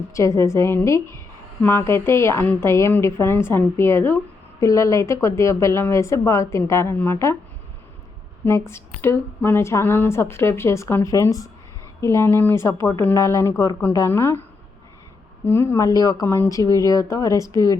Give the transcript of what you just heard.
చేసేసేయండి. మాకైతే అంత ఏం డిఫరెన్స్ అనిపించదు. పిల్లలు అయితే కొద్దిగా బెల్లం వేస్తే బాగా తింటారనమాట. నెక్స్ట్ మన ఛానల్ని సబ్స్క్రైబ్ చేసుకోండి ఫ్రెండ్స్. ఇలానే మీ సపోర్ట్ ఉండాలని కోరుకుంటాను. మళ్ళీ ఒక మంచి వీడియోతో, రెసిపీ.